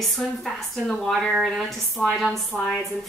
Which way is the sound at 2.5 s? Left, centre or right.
Centre.